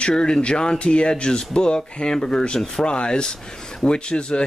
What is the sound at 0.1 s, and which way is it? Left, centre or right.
Speech, left.